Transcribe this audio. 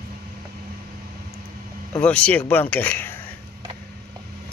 Во всех банках.